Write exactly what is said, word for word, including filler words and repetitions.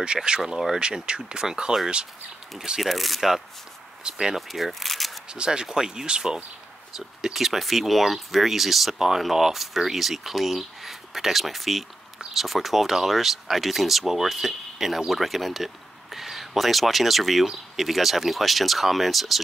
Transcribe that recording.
Extra large, and two different colors. You can see that I already got this band up here. So it's actually quite useful. So it keeps my feet warm, very easy to slip on and off, very easy to clean, protects my feet. So for twelve dollars, I do think it's well worth it, and I would recommend it. Well, thanks for watching this review. If you guys have any questions, comments,